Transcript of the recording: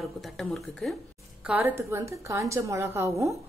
இருக்கும் தட்டை முறுக்குக்கு. காரத்துக்கு வந்து காஞ்ச மிளகாவும்.